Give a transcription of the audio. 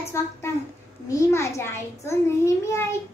वागता. मी माझ्या आईचं नेहमी ऐकते.